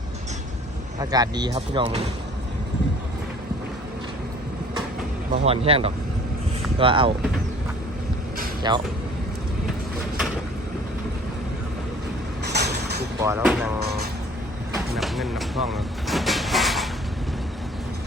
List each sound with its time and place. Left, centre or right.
0.9 s speech: centre
5.3 s speech: centre
8.7 s speech: centre
12.5 s vehicle: right
13.2 s speech: centre
14.9 s vehicle: centre